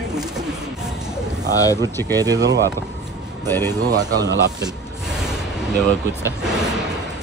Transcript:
Ai, Ruci, că ai rezolvat-o. Ai rezolvat ca lumea laptele de văcuță.